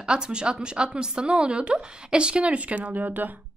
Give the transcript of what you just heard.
60, 60, 60 ise ne oluyordu? Eşkenar üçgen oluyordu.